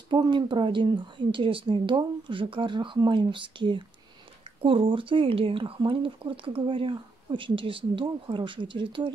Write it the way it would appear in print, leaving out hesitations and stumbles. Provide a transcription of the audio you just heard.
Вспомним про один интересный дом, ЖК «Рахманиновские курорты» или Рахманинов, коротко говоря. Очень интересный дом, хорошая территория.